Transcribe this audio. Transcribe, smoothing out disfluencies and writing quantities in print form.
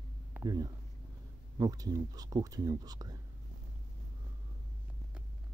Юня, ногти не выпускай, когти не выпускай.